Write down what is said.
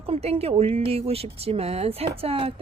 조금 당겨 올리고 싶지만 살짝.